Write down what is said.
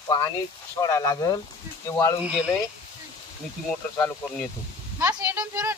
पाणी सोडायला लागल, ते वाळून गेलंय. मी ती मोटर चालू करून येतो. मासे हिंडून फिरून.